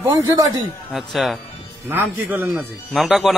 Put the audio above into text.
বংশীবাটি। আচ্ছা, নাম কি করলেন না জি? নামটা কোন?